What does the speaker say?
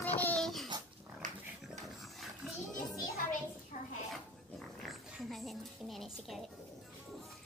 Minnie. Did you see her raise her head? And then she managed to get it.